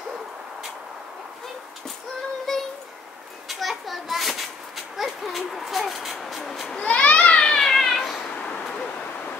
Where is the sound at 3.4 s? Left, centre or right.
Centre.